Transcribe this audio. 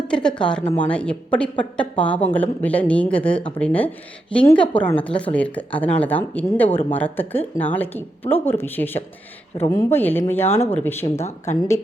காரணமான எப்படிப்பட்ட பாவங்களும் நீங்குது அப்படின்னு லிங்க புராணத்தில் சொல்லியிருக்கு. அதனால தான் இந்த ஒரு மரத்துக்கு நாளைக்கு இவ்வளோ ஒரு விசேஷம். ரொம்ப எளிமையான ஒரு விஷயம்தான். கண்டிப்பாக.